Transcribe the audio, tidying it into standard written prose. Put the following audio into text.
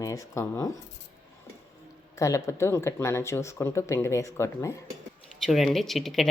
వేసుకోము. కలుపుతూ ఇంకటి మనం చూసుకుంటూ పిండి వేసుకోవటమే. చూడండి, చిటికెడు.